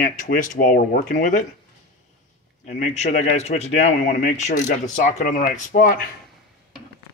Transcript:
Can't twist while we're working with it. And make sure that guy's twisted down. We want to make sure we've got the socket on the right spot.